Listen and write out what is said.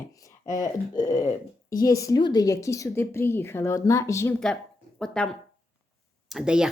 Є люди, які сюди приїхали. Одна жінка, отам, де я.